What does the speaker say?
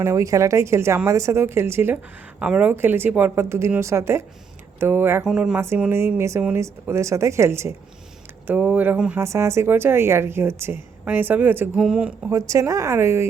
মানে ওই খেলাটাই খেলছে, আমাদের সাথেও খেলছিল, আমরাও খেলেছি পরপর দুদিন ওর সাথে। তো এখন ওর মাসিমণি মেসোমণি ওদের সাথে খেলছে। তো এরকম হাসাহাসি করছে, এই আর কি হচ্ছে, মানে এসবই হচ্ছে, ঘুম হচ্ছে না আর ওই।